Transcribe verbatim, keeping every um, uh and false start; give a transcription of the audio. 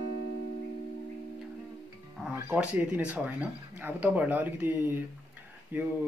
Curd चाहिँ यति नै छ होइन। अब तपाईँहरूलाई अलिकति यो।